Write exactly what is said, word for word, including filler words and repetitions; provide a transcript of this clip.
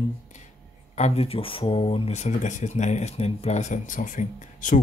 Update your phone, your Samsung Galaxy S nine, S nine Plus and something. So.